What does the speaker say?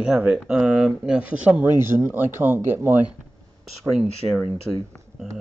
Have it. Now, for some reason, I can't get my screen sharing to.